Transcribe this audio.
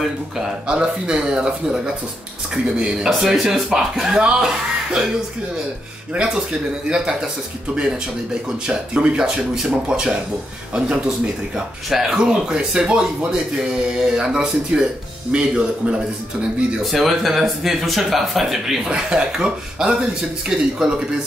Imbucare. Alla fine il ragazzo scrive bene. La sto dicendo spacca. No, non scrive bene. Il ragazzo scrive bene, in realtà il testo è scritto bene, c'ha dei bei concetti. Non mi piace lui, sembra un po' acerbo, ogni tanto smetrica. Certo. Comunque, se voi volete andare a sentire meglio da come l'avete sentito nel video, se volete andare a sentire Truccio la fate prima. Ecco, andate lì, scrivetegli quello che pensate.